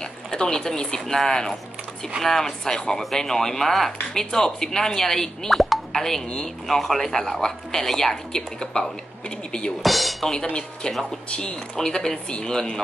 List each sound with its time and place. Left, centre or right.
0.0 s speech: centre
9.8 s speech: centre
10.5 s speech: centre